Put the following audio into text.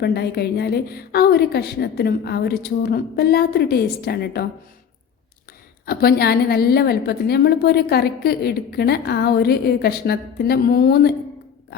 ഉണ്ടായി കഴിഞ്ഞാൽ ആ ഒരു കഷ്ണത്തിനും ആ ഒരു ചോറിനും വല്ലാത്തൊരു ടേസ്റ്റാണ് കേട്ടോ. അപ്പോൾ ഞാൻ നല്ല വലുപ്പത്തിന് നമ്മളിപ്പോൾ ഒരു കറിക്ക് എടുക്കണ ആ ഒരു കഷ്ണത്തിന്റെ 3